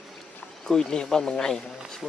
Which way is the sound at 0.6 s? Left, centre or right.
Centre.